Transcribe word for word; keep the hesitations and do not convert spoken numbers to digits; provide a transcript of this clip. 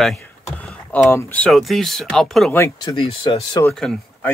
Okay. Um, so these, I'll put a link to these uh, silicone.